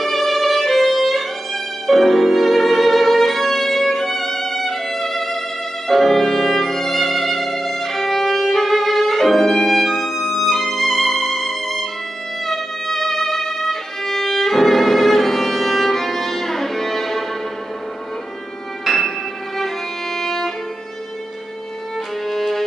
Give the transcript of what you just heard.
(no speech)